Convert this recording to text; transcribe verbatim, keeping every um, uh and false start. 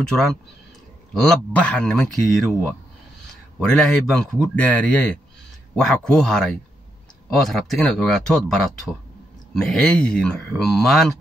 Jiraan la baxa nimankii yidhi waa war Ilaahay baan kugu dhaariyey, waxa kuu haray ood rabtay inaad ogaatood barato maxay yihiin xumaan.